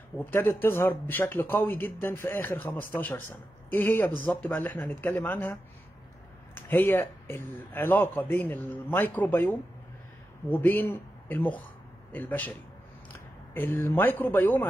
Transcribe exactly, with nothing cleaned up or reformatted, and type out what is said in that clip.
وابتدت تظهر بشكل قوي جدا في آخر خمستاشر سنة. إيه هي بالظبط بقى اللي إحنا هنتكلم عنها؟ هي العلاقة بين الميكروبيوم وبين المخ البشري. الميكروبيوم.